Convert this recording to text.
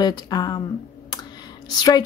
Straight.